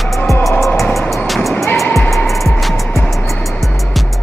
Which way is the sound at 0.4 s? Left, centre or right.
Centre.